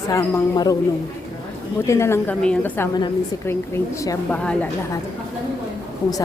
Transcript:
Kasamang marunong. Buti na lang kami, ang kasama namin si Kring Kring, siya ang bahala lahat. Kung sa